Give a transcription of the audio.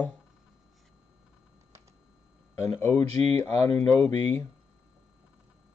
An OG Anunoby.